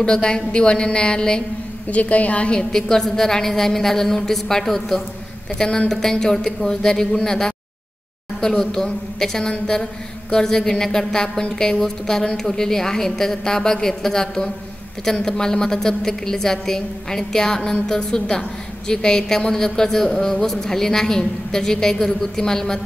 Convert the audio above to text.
पुढं काय, दिवाणी न्यायालय जे काही आहे ते कर्जदार आणि जामीनदाराला नोटीस पाठवतं. त्याच्यानंतर त्यांच्यावरती फौजदारी गुन्हा दाखल होतो. त्याच्यानंतर कर्ज घेण्याकरता आपण जी काही वस्तू तारण ठेवलेली आहे त्याचा ताबा घेतला जातो. त्याच्यानंतर मालमत्ता जप्त केली जाते आणि त्यानंतरसुद्धा जी काही त्यामधून जर कर्ज वसूल झाले नाही तर जी काही घरगुती मालमत्ता.